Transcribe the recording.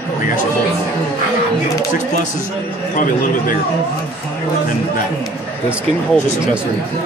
I can actually hold it. 6 Plus is probably a little bit bigger than that. This can hold it, trust me.